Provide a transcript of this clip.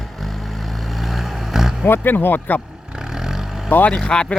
โหดเป็นโหดครับ ตอนี่ขาดไป